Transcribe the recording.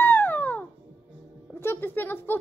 Jag försökte springa så fort.